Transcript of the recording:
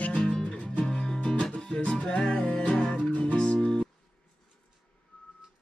Nothing feels better than this.